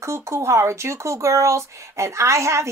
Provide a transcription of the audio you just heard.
Cuckoo Harajuku Girls, and I have